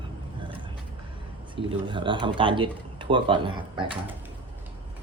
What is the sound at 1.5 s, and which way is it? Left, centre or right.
Speech, centre.